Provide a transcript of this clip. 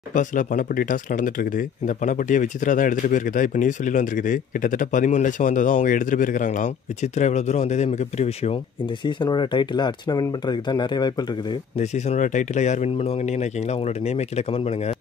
பாஸ்ல பணப்பட்டி டாஸ்க் நடந்துட்டு இருக்குது. இந்த பணப்பட்டியை விசித்ரா தான் எடுத்துட்டு போயிருக்குதா இப்போ நியூஸ் வெளியில வந்திருக்குது. கிட்டத்தட்ட 13 லட்சம் வந்ததும் அவங்க எடுத்துட்டு போயிருக்காங்களாம். விசித்ரா இவ்வளவு தூரம் வந்ததே மிகப்பெரிய விஷயம். இந்த சீசனோட டைட்டில் அர்ச்சனா வின் பண்றதுக்கு தான் நிறைய வாய்ப்புகள் இருக்குது. இந்த சீசனோட டைட்டில் யார் வின் பண்ணுவாங்கன்னு நீங்க நினைக்கிறீங்களா? உங்களோட நேமை கீழே கமெண்ட் பண்ணுங்க.